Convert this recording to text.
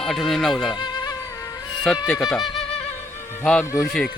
आठवणींना उजाळा. सत्यकथा भाग 221.